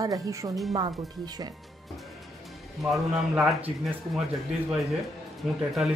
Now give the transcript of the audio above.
રહીશોની માંગ ઉઠી છે. મારું નામ લાટ જિજ્ઞેશ કુમાર જગદીશભાઈ છે. હું 43.